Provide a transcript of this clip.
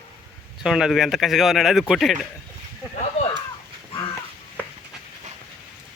చూడండి, అది ఎంత కసిగా ఉన్నాడు, అది కొట్టాడు.